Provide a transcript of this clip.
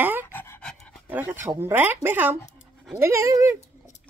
Nó cái thùng rác biết không?